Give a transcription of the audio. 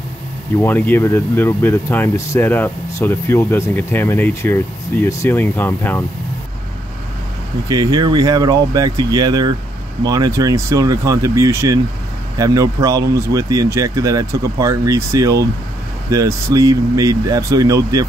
You want to give it a little bit of time to set up so the fuel doesn't contaminate your sealing compound. Okay, here we have it all back together, monitoring cylinder contribution. Have no problems with the injector that I took apart and resealed. The sleeve made absolutely no difference.